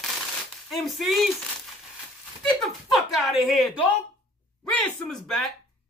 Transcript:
MCs. Get the fuck out of here, dog. Ransom is back.